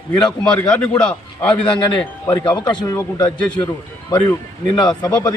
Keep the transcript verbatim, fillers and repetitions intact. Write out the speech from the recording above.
మీరా కుమార్ గారిని కూడా ఆ విధంగానే వారికి అవకాశం ఇవ్వకుండా చేశారు. మరియు నిన్న సభాపతి.